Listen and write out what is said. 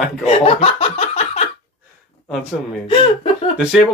My God. That's amazing. Disabled.